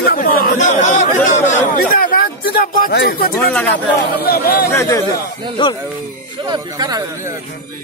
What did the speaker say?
ଜିନ୍ଦାବାଦ, ଜିନ୍ଦାବାଦ।